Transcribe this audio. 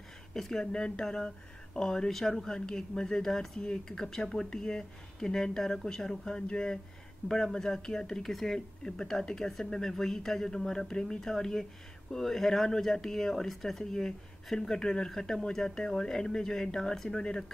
इसके बाद नयनतारा और शाहरुख खान की एक मज़ेदार सी एक गपशप होती है कि नयनतारा को शाहरुख खान जो है बड़ा मजाकिया तरीके से बताते कि असल में मैं वही था जो तुम्हारा प्रेमी था, और ये हैरान हो जाती है। और इस तरह से ये फिल्म का ट्रेलर ख़त्म हो जाता है। और एंड में जो है डांस इन्होंने रखा।